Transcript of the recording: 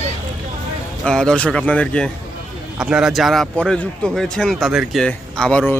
দর্শক, আপনারা যারা পরে যুক্ত হয়েছেন তাদেরকে আবারও।